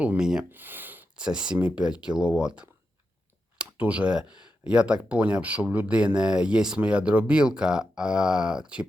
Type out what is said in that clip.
Мені. Це 7,5 кВт. Тоже я так поняв, що в людини є моя дробілка, а типу,